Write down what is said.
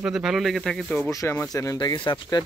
আপনাদের ভালো লেগে থাকে তো অবশ্যই আমার চ্যানেলটাকে সাবস্ক্রাইব।